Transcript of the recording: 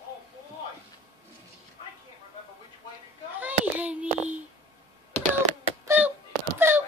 Oh boy, I can't remember which way to go. Hi, honey. Boop, boop, boop.